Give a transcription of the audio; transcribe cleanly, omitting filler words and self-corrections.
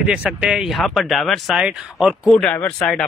देख सकते हैं यहाँ पर ड्राइवर साइड और को ड्राइवर साइड।